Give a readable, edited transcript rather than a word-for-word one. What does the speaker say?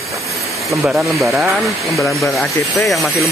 Lembaran-lembaran ACP yang masih.